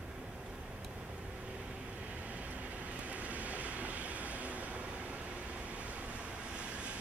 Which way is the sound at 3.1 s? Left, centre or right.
Right.